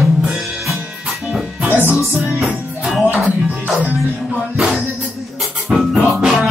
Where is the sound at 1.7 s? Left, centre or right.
Right.